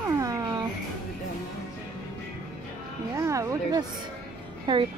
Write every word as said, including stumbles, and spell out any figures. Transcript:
Oh. Yeah, look at this. Harry